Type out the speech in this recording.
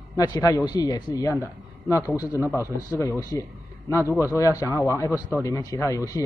那其他游戏也是一样的，那同时只能保存4个游戏。那如果说要想要玩 App Store 里面其他的游戏，